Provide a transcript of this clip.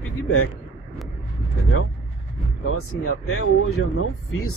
piggyback, entendeu? Então assim, até hoje eu não fiz.